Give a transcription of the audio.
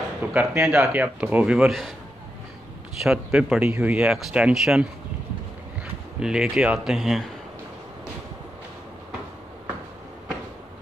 तो करते हैं जाके अब। तो व्यूअर छत पे पड़ी हुई है एक्सटेंशन, लेके आते हैं।